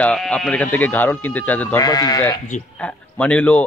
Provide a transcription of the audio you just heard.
আপনার এখান থেকে গারল কিনতে চায়, দরবার কিনতে চায়, জি, মানে হলো।